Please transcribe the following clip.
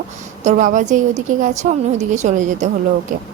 তোর বাবা যেই ওদিকে গেছে অমনি ওদিকে চলে যেতে হলো ওকে।